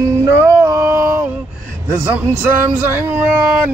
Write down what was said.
Know that sometimes I run.